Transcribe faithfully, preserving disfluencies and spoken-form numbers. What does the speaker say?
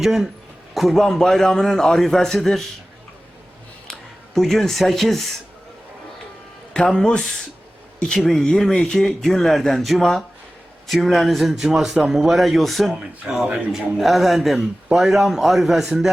Bugün Kurban Bayramı'nın arifesidir. Bugün sekiz Temmuz iki bin yirmi iki günlerden Cuma. Cümlenizin cuması da mübarek olsun. Amin. Efendim bayram arifesinde.